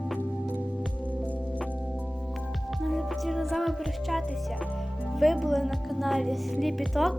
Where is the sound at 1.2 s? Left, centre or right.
Left.